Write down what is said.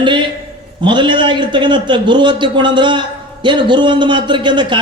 ಮೊದಲನೇದಾಗಿರ್ತಕ್ಕಂಥ ಗುರು ಹತ್ತಿಕೊಂಡಂದ್ರ ಏನು ಗುರು ಒಂದು ಮಾತ್ರಕ್ಕೆ.